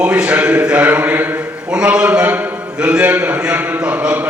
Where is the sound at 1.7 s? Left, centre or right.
Centre.